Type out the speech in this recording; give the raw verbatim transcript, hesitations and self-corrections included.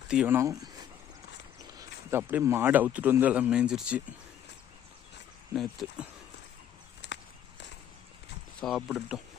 தீவனம் இது அப்படியே மாடு அவுத்துட்டு வந்து எல்லாம் மேய்ஞ்சிருச்சு நேற்று. சாப்பிடட்டும்.